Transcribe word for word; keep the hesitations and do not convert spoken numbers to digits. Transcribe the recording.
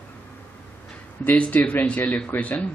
This differential equation.